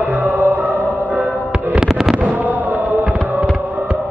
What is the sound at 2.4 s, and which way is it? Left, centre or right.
Music, right.